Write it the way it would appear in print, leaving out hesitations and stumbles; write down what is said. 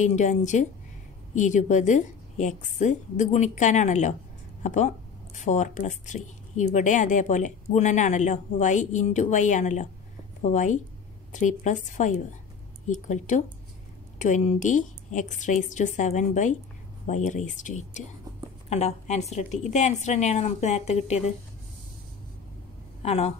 Into 5 20 X, ഇത് ഗുണിക്കാനാണല്ലോ, അപ്പോൾ 4 + 3. ഇവിടെ അതേപോലെ ഗുണനാണല്ലോ, Y into Y ആണല്ലോ, അപ്പോൾ y 3 + 5 equal to 20 x raise to 7 by y raise to 8. കണ്ടോ, ആൻസർ കിട്ടി. ഇത് ആൻസർ തന്നെയാണ് നമുക്ക് നേരത്തെ കിട്ടിയത് ആണോ?